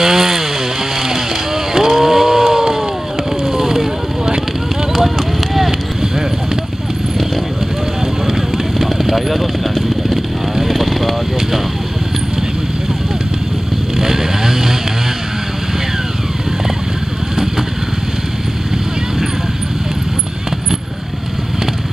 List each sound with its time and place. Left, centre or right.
0.0 s chainsaw: centre
1.9 s chainsaw: centre
3.4 s vehicle: centre
4.9 s a sound: centre
8.4 s vehicle: centre
13.9 s vehicle: centre